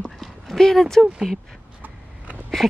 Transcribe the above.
Wat ben je aan het doen, Pip? Gek.